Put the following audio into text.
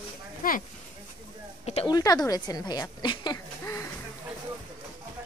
হ্যাঁ, এটা উল্টা ধরেছেন ভাই আপনি।